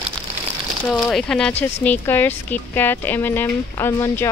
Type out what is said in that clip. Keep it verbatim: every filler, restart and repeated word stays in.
তো এখানে আছে Snickers, KitKat, M and M, Almond.